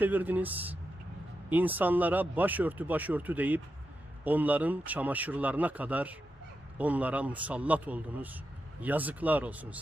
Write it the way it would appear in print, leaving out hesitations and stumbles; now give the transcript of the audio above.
Çevirdiniz. İnsanlara başörtü başörtü deyip onların çamaşırlarına kadar onlara musallat oldunuz. Yazıklar olsun.